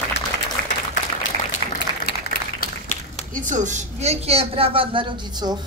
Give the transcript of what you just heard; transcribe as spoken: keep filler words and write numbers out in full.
I cóż, wielkie brawa dla rodziców.